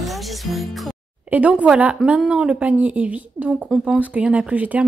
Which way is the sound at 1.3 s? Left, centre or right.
Right.